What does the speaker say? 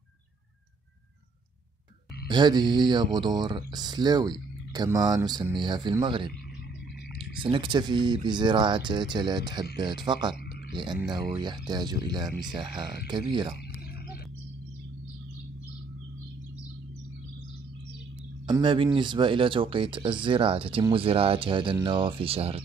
هذه هي بذور السلاوي كما نسميها في المغرب. سنكتفي بزراعة 3 حبات فقط لأنه يحتاج إلى مساحة كبيرة. أما بالنسبة إلى توقيت الزراعة، تتم زراعة هذا النوع في شهر.